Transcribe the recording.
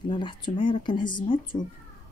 الا لاحظتوا معايا راه كنهز مع الثوب.